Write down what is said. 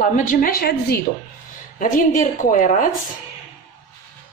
ما تجمعش عاد زيدو. غادي ندير كويرات.